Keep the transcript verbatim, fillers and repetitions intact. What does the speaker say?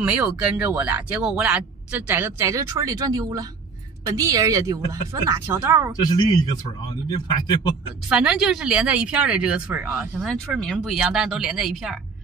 没有跟着我俩，结果我俩这在个在这个村里转丢了，本地人也丢了，说哪条道？这是另一个村啊，你别埋汰我。反正就是连在一片的这个村啊，可能村名不一样，但是都连在一片。